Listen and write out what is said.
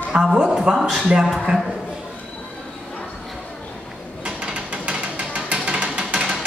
А вот вам шляпка.